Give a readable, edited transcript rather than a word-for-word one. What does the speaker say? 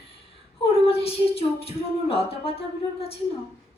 ওরওয়ালের সেই চোখ ছড়ানো লতা পাতাগুলোর কাছে না।